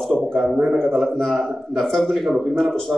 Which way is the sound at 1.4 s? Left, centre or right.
Centre.